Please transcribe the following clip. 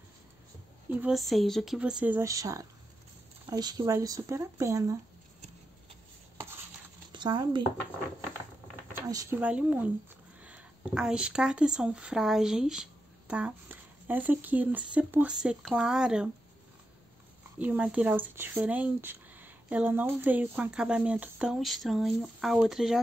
E vocês, o que vocês acharam? Acho que vale super a pena. Sabe? Acho que vale muito. As cartas são frágeis, tá? Essa aqui, não sei se é por ser clara e o material ser diferente, ela não veio com acabamento tão estranho. A outra já